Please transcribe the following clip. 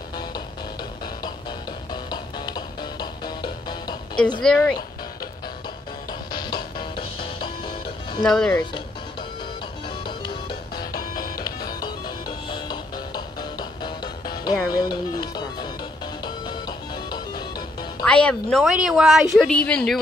Is there... No, there isn't. Yeah, I really need to use the bathroom. I have no idea what I should even do.